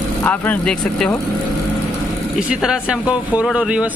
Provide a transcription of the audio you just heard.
आप फ्रेंड्स देख सकते हो। इसी तरह से हमको फॉरवर्ड और रिवर्स।